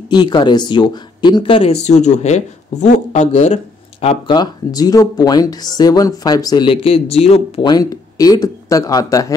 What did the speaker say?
ई का रेशियो, इनका रेशियो जो है वो अगर आपका 0.75 से लेके 0.8 तक आता है।